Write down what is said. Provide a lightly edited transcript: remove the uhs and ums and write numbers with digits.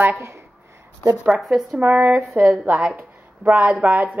The breakfast tomorrow for like the bride, the bridesmaids.